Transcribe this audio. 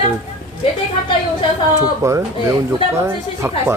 매대 가까이 오셔서 족발, 매운 족발, 닭발.